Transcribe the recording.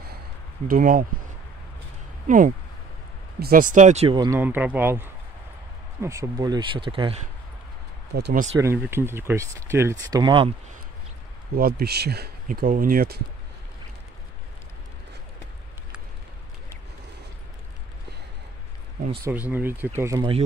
Думал, ну, застать его, но он пропал. Ну, чтоб более еще такая по атмосфере, не прикиньте, такой стелится туман, кладбище, никого нет. Он, собственно, видите, тоже могила.